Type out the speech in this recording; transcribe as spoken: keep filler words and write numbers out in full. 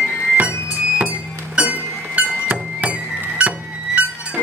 (no speech)